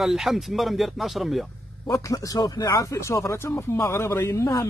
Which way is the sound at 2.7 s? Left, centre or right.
Left.